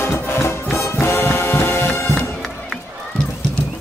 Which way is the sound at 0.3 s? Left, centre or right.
Left.